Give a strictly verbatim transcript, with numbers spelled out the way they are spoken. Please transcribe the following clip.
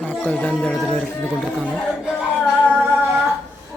ஆட்கள் தான் இந்த இடத்துல இருந்து கொண்டிருக்காங்க.